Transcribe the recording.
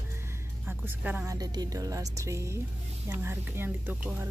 Aku sekarang ada di Dollar Tree yang di toko.